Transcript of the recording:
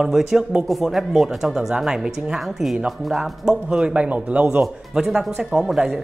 Còn với chiếc Pocophone F1 ở trong tầm giá này máy chính hãng thì nó cũng đã bốc hơi bay màu từ lâu rồi. Và chúng ta cũng sẽ có một đại diện.